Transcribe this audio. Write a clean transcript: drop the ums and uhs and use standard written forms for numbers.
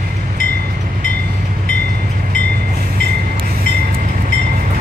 (no speech)